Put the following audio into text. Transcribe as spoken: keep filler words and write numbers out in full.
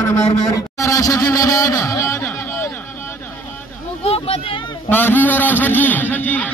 राशिद जिंदाबाद। हाजी राशिद जी।